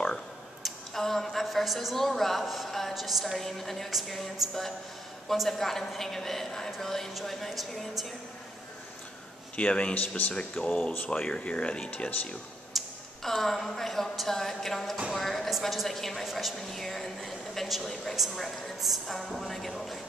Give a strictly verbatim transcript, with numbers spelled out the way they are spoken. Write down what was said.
Um, at first it was a little rough, uh, just starting a new experience, but once I've gotten in the hang of it, I've really enjoyed my experience here. Do you have any specific goals while you're here at E T S U? Um, I hope to get on the court as much as I can my freshman year and then eventually break some records um, when I get older.